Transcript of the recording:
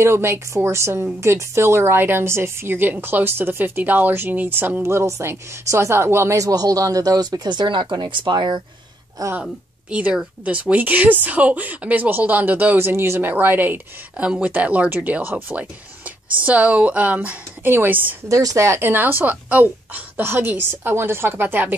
It'll make for some good filler items if you're getting close to the $50, you need some little thing. So I thought, well, I may as well hold on to those because they're not going to expire either this week. So I may as well hold on to those and use them at RiteAid with that larger deal, hopefully. So anyways, there's that. And I also, oh, the Huggies. I wanted to talk about that.